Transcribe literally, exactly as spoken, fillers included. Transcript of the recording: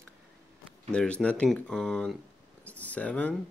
There's nothing on seven.